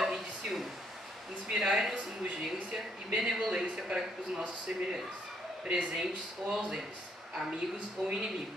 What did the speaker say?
E de ciúme. Inspirai-nos indulgência e benevolência para com os nossos semelhantes, presentes ou ausentes, amigos ou inimigos.